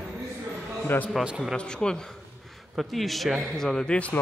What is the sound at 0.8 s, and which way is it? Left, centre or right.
Speech, left.